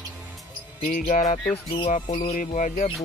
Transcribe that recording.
320.000 aja.